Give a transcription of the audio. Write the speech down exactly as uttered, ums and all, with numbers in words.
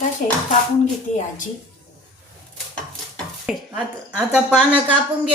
कसे कापून घेते आजी. आता आता पानं कापून.